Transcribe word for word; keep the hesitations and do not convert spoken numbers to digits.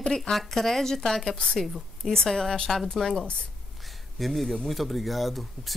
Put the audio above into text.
Acreditar que é possível. Isso é a chave do negócio. Minha amiga, muito obrigado.